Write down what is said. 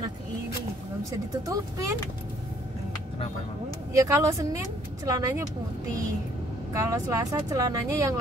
Anak ini nggak bisa ditutupin. Kenapa emang? Ya kalau Senin celananya putih, kalau Selasa celananya yang